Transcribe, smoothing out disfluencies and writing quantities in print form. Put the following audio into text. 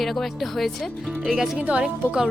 এরকম একটা হয়েছে। আর এই গাছে কিন্তু অনেক পোকাও।